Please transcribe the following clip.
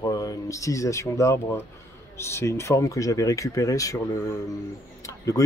Une stylisation d'arbre, c'est une forme que j'avais récupérée sur le.